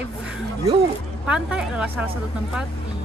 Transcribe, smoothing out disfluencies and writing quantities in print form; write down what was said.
Yuk. Pantai adalah salah satu tempat.